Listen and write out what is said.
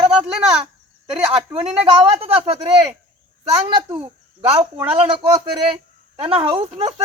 असले ना तरी आठवणीने गावातच असत रे. सांग ना तू, गाव कोणाला नको असतं रे? त्यांना हौस नसतं.